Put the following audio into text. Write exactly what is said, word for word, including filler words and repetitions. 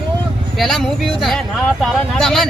પેલા હું પીવું તા. ના, તારા ના. તમારે.